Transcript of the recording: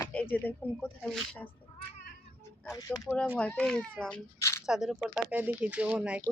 এই যে দেখুন কোথায় বসে আছে। আমি তো পুরো ভয় পেয়ে গেছিলাম, ছাদের উপর তাকায় দেখি যে ও নাই।